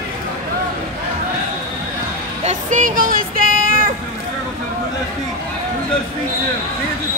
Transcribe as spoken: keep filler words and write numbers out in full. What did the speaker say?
The single is there. Circle to it, circle to it. Move those feet. Move those feet too. Hands and